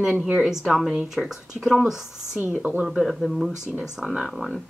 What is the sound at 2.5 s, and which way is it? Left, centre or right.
Speech, centre.